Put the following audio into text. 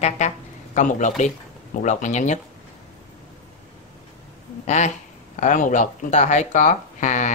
Cắt cắt. Coi mục lục đi, mục lục là nhanh nhất. Đây, ở mục lục chúng ta thấy có 2.